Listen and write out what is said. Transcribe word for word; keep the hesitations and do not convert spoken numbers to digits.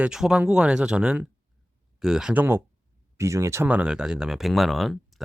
초반 구간에서 저는 그 한 종목 비중에 천만 원을 따진다면 백만 원.